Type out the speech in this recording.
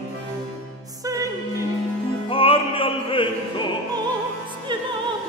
Senti, tu parli al vento. Oh, spiegato.